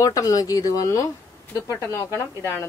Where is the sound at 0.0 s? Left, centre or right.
Left.